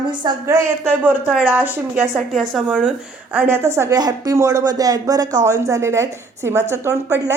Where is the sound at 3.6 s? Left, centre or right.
Right.